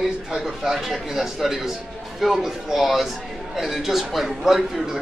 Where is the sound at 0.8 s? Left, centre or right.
Centre.